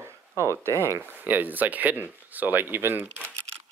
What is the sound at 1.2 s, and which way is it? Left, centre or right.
Speech, right.